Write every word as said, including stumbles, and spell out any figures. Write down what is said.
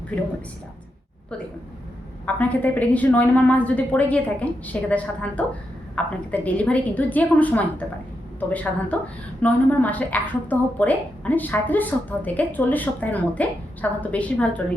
ভিডিওর মধ্যে বেশি আছে। তো দেখুন, আপনার ক্ষেত্রে প্রেগনেন্সি নয় নম্বর মাস যদি পড়ে গিয়ে থাকে, সেক্ষেত্রে সাধারণত আপনার ক্ষেত্রে ডেলিভারি কিন্তু যে কোনো সময় হতে পারে। তবে সাধারণত নয় নম্বর মাসের এক সপ্তাহ পরে, মানে সাঁত্রিশ সপ্তাহ থেকে চল্লিশ সপ্তাহের মধ্যে সাধারণত বেশিরভাগ জনের।